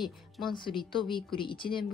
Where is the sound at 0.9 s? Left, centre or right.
Centre.